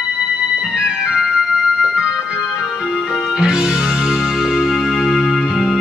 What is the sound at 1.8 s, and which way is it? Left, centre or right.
Keyboard, centre.